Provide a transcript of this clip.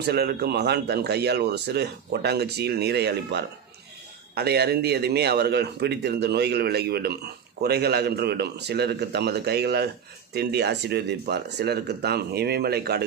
சிலருக்கு மகான் தன் கையால் ஒரு சிறு கொட்டாங்கச்சியில் நீரை அளிப்பார். அதை அருந்தியதுமே அவர்கள் பீடித்திருந்த நோய்கள் விலகிவிடும், குறைகள் அகன்றுவிடும். சிலருக்கு தமது கைகளால் தீண்டி ஆசீர்வதிப்பார். சிலருக்கு தாம் இமயமலை காடு.